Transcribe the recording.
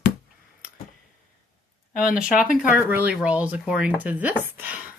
Oh, and the shopping cart really rolls according to this.